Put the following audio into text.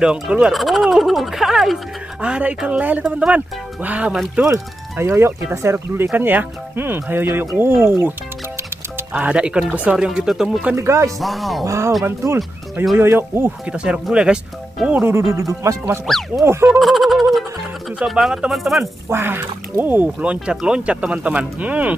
Dong keluar. Guys, ada ikan lele teman-teman. Wah, mantul. Ayo, ayo kita serok dulu ikannya ya. Ayo, ayo, ayo. Ada ikan besar yang kita temukan nih guys. Wow, mantul. Ayo, ayo, ayo. Kita serok dulu ya guys. Duh, duh, duh, duh, masuk, masuk. Susah banget teman-teman. Wah, loncat-loncat teman-teman.